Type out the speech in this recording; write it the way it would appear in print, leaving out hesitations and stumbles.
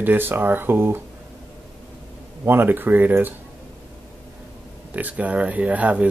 This are who one of the creators, this guy right here. I have